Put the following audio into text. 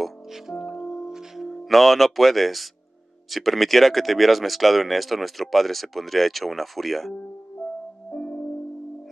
No, no puedes. Si permitiera que te vieras mezclado en esto, nuestro padre se pondría hecho una furia.